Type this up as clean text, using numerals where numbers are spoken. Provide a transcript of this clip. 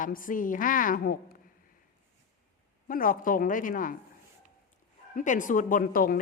4 5 6มันออกตรงเลยพี่น้อง มันเป็นสูตรบนตรง